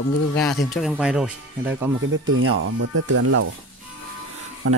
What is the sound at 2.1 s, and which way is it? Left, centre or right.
Speech, right.